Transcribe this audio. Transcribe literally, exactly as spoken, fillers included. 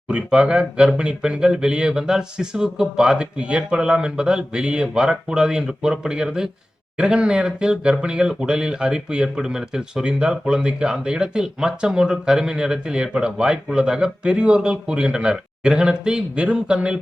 குறிப்பாக கர்ப்பிணி பெண்கள் வெளியே வந்தால் சிசுவுக்கு பாதிப்பு ஏற்படலாம் என்பதால் வெளியே வரக்கூடாது என்று கூறப்படுகிறது. கிரகண நேரத்தில் கர்ப்பிணிகள் உடலில் அரிப்பு ஏற்படும் இடத்தில் சொரிந்தால் குழந்தைக்கு அந்த இடத்தில் மச்சம் ஒன்று கருமை நிறத்தில் ஏற்பட வாய்ப்புள்ளதாக பெரியோர்கள் கூறுகின்றனர். கிரகணத்தை வெறும் கண்ணில்